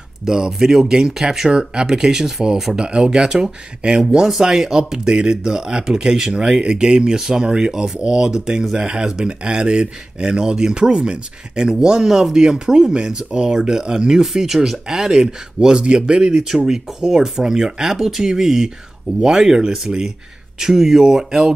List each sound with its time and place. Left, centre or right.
0.2 s speech: centre
16.3 s speech: centre